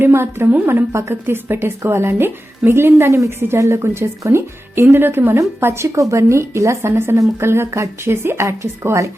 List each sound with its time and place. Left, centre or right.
0.0 s a woman's voice: right
3.2 s a woman's voice: right